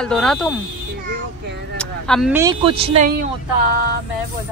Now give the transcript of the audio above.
दो ना तुम। अम्मी कुछ नहीं होता, मैं बोल।